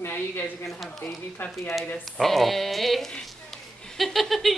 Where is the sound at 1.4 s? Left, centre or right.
Left.